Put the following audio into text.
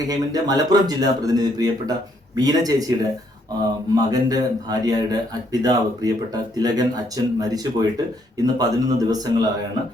ഹേമിന്റെ മലപ്പുറം ജില്ലാ പ്രതിനിധി പ്രിയപ്പെട്ട ബീന ചേച്ചിയുടെ മകന്റെ ഭാര്യയുടെ പിതാവ് പ്രിയപ്പെട്ട തിലകൻ അച്ഛൻ മരിച്ചു പോയിട്ട് ഇന്ന് 11 ദിവസങ്ങളായാണ്.